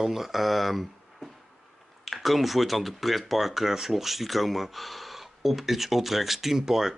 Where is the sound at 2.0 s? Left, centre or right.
Centre.